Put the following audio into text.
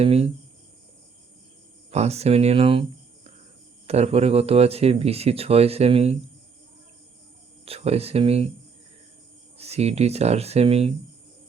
Semi, 5 semi নিয়ে নাও। তারপরে কত আছে? BC 6 semi, 6 semi, CD 4 semi.